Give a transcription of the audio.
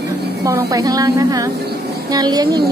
มองลงไปข้างล่างนะคะ งานเลี้ยงยัง